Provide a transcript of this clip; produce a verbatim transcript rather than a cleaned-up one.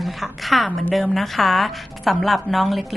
ค่ะ ค่ะเหมือนเดิมนะคะสำหรับน้องเล็ก